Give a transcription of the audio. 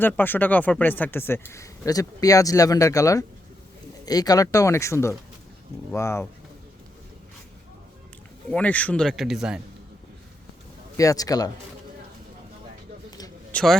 500 টাকা offer price থাকতেছে। এটা হচ্ছে পেঁয়াজ ল্যাভেন্ডার কালার, এই কালারটাও অনেক সুন্দর। ওয়াও, অনেক সুন্দর একটা ডিজাইন, পেঁয়াজ কালার। 6।